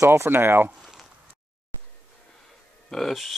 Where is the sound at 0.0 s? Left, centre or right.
Right.